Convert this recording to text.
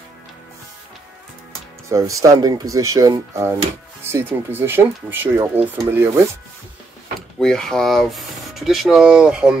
So standing position and seating position, I'm sure you're all familiar with. We have traditional